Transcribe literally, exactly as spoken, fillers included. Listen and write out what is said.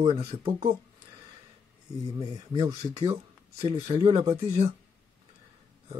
Hace poco y me, me obsequió, se le salió la patilla. A